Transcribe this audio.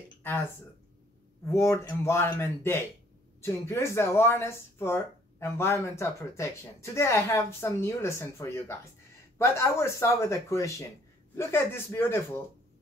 As World Environment Day to increase the awareness for environmental protection. Today I have some new lesson for you guys, but I will start with a question. Look at this beautiful.